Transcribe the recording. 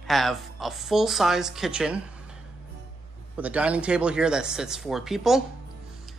Have a full-size kitchen with a dining table here that sits 4 people.